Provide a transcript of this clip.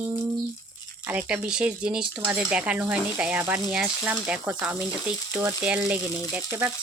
আর একটা বিশেষ জিনিস তোমাদের দেখানো হয়নি, তাই আবার নিয়ে আসলাম। দেখো চাউমিনটাতে একটুও তেল লেগে নেই, দেখতে পাচ্ছ?